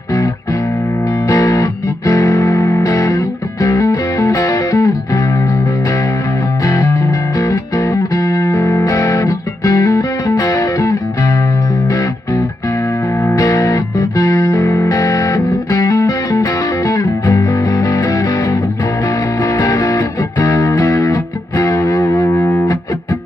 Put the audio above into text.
(no speech)